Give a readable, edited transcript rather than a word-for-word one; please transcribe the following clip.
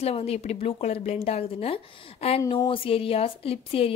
வந்து எப்படி blue colour blend ஆகுதுன்னு. And nose areas, lips area.